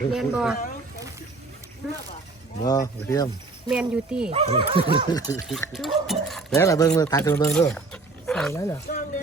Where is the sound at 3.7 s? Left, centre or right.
Centre.